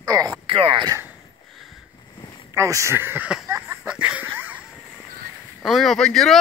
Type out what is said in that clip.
Oh, God. Oh, shit. I don't know if I can get up.